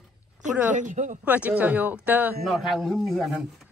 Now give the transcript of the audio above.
ຜູ້ເດີ ຜູ້ເຈັບແຂ້ວໂຍກເຕີ ນອນຂ້າງຫຶ້ມຢູ່ເຮືອນຫັ້ນ.